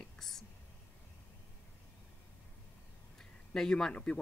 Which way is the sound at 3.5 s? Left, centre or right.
Centre.